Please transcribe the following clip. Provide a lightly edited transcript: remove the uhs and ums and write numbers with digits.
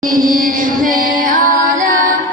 Ve ala.